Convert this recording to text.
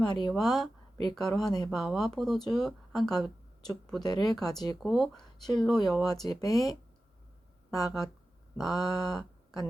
마리와 밀가루 한 에바와 포도주 한 가죽 부대를 가지고 실로 여호와 집에 나아갔느니라.